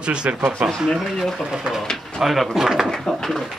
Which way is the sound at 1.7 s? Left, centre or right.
Centre.